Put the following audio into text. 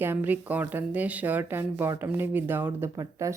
Cambric cotton they shirt and bottom نیں، with out dupatta.